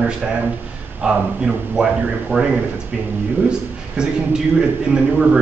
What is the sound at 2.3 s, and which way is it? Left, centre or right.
Speech, right.